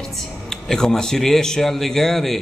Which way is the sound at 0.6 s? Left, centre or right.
Centre.